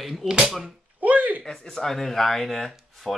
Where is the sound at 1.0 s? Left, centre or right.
Right.